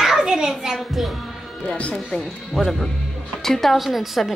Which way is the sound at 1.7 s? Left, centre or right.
Left.